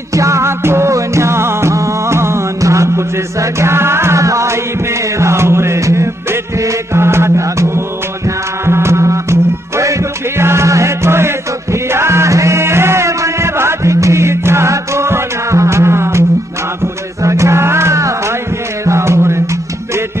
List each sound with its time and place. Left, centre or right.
0.1 s music: right
5.2 s music: right
10.3 s music: right